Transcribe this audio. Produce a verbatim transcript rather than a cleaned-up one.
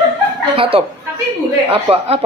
Hatop. Tapi bule. Apa apa?